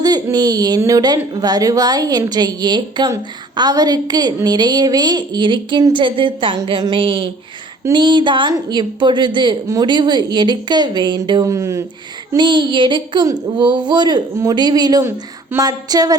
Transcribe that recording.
நீ என்னுடன் வருவாய் என்ற ஏக்கம் அவருக்கு நிறையவே இருக்கின்றது தங்கமே. நீதான் இப்பொழுது முடிவு எடுக்க வேண்டும். நீ எடுக்கும் ஒவ்வொரு முடிவிலும் மற்றவர்.